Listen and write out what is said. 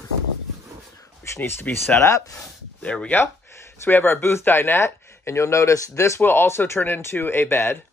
which needs to be set up. There we go. So we have our booth dinette, and you'll notice this will also turn into a bed.